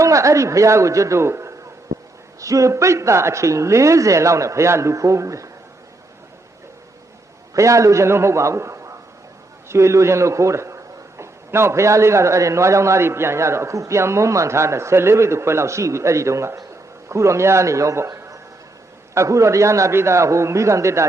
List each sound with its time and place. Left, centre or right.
0.0 s a man's voice: right
7.5 s a man's voice: right